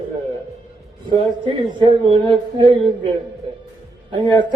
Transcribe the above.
स्वार्थी विचार मनात नाही येऊन द्यायचा. आणि आता.